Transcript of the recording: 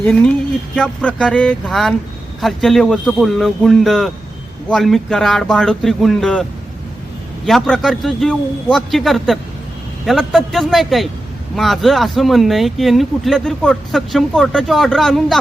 यांनी इतक्या प्रकारे घाण खालच्या लेवलचं बोलणं, गुंड, वाल्मिक कराड, भाडोत्री गुंड या प्रकारचं जे वाक्य करतात त्याला तथ्यच नाही काही. माझं असं म्हणणं आहे की यांनी कुठल्या तरी सक्षम कोर्टाची ऑर्डर आणून.